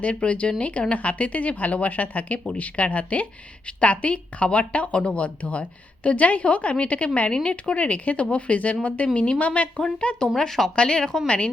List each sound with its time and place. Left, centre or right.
0.0 s a woman's voice: left